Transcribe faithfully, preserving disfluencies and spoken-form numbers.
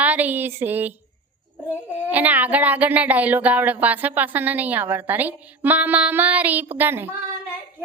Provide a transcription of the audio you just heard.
છે. એને આગળ આગળના ડાયલોગ આવડે, પાછળ પાછળના નહીં આવડતા. નહીં મામા મારી ગાને.